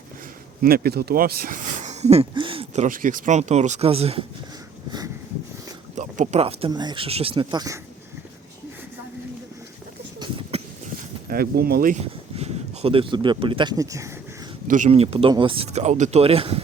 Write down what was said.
Не підготувався. Трошки експромтом розказую. То поправте мене, якщо щось не так. Я як був малий, ходив тут біля політехніки. Дуже мені подобалася така аудиторія.